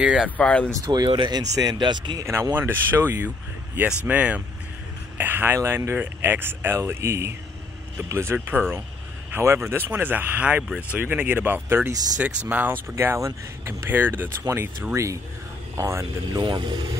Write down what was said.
Here at Firelands Toyota in Sandusky, and I wanted to show you, yes ma'am, a Highlander XLE, the Blizzard Pearl. However, this one is a hybrid, so you're gonna get about 36 miles per gallon compared to the 23 on the normal.